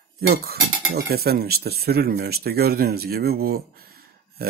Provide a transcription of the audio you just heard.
Yok, yok efendim, işte sürülmüyor. İşte gördüğünüz gibi bu.